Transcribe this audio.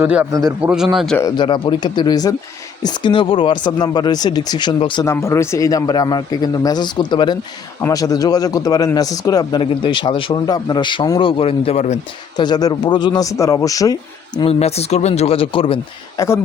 যদি আপনাদের প্রয়োজন হয়, যারা পরীক্ষার্থী রয়েছেন, স্ক্রিনের উপর হোয়াটসঅ্যাপ নাম্বার রয়েছে, ডিসক্রিপশন বক্সে নাম্বার রয়েছে, এই নাম্বারে আমাকে কিন্তু মেসেজ করতে পারেন, আমার সাথে যোগাযোগ করতে পারেন। মেসেজ করে আপনারা কিন্তু এই সাজেশনটা আপনারা সংগ্রহ করে নিতে পারবেন। তাই যাদের প্রয়োজন আছে তারা অবশ্যই মেসেজ করবেন, যোগাযোগ করবেন। এখন।